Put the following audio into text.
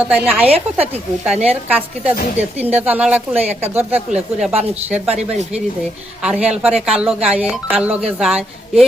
তাই না আয়ে কথা ঠিক, তাইনের কাজ কিটা দুইটা তিনটা জানালা খুলে একটা দরজা খুলে করে মানুষের বাড়ি বাড়ি ফেরি দেয়, আর হেল্পারে কার লগে আয়ে কার লগে যায়। এই।